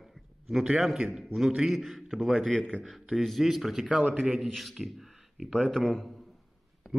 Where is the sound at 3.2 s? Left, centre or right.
Centre.